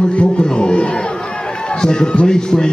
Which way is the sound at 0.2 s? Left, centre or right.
Left.